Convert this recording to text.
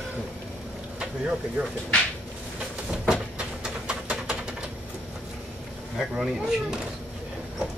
No, you're okay, you're okay. Macaroni and cheese.